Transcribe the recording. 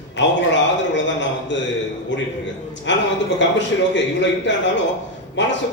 அவங்களோட ஆதரவுல தான் நான் வந்து ஓடிட்டு இருக்கேன். ஆனால் வந்து இப்போ கமர்ஷியல் ஓகே, இவ்வளோ ஹிட் ஆனாலும் மனசு.